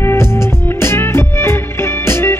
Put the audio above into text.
(no speech)